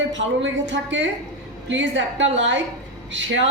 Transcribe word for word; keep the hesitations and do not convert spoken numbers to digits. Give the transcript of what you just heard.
ভালো লেগে থাকে প্লিজ একটা লাইক, শেয়ার।